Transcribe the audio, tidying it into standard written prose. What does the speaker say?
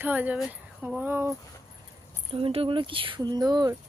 খাওয়া যাবে। ওয়াও, টমেটোগুলো কি সুন্দর।